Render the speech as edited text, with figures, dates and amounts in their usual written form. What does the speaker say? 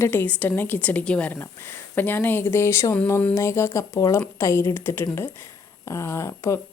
Taste തന്നെ കിച്ചടിക്ക് വരണം. അപ്പോൾ ഞാൻ ഏകദേശം 1-1.25 കപ്പോളം തൈര് എടുത്തിട്ടുണ്ട്. അപ്പോൾ.